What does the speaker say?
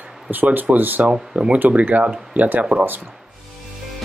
À sua disposição, muito obrigado e até a próxima.